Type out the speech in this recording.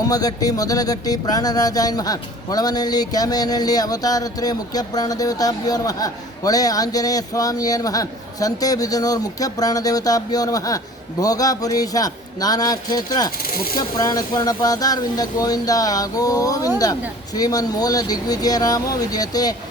ಬೊಮ್ಮಗಟ್ಟಿ ಮೊದಲಗಟ್ಟಿ ಪ್ರಾಣರಾಜಾಯ ನಮಃ. ಹೊಳವನಹಳ್ಳಿ ಕ್ಯಾಮೇನಹಳ್ಳಿ ಅವತಾರತ್ರಯ ಮುಖ್ಯ ಪ್ರಾಣದೇವತಾಭ್ಯೋ ನಮಃ. ಹೊಳೆ ಆಂಜನೇಯ ಸ್ವಾಮಿಯೇ ನಮಃ. ಸಂತೆ ಬಿದನೂರು ಮುಖ್ಯ ಪ್ರಾಣದೇವತಾಭ್ಯೋ ನಮಃ. ಭೋಗಾಪುರೀಶ ನಾನಾ ಕ್ಷೇತ್ರ ಮುಖ್ಯ ಪ್ರಾಣಸ್ಮರಣ ಪಾದಾರವಿಂದ ಗೋವಿಂದ ಗೋವಿಂದ. ಶ್ರೀಮನ್ ಮೂಲ ದಿಗ್ವಿಜಯ ರಾಮೋ ವಿಜಯತೆ.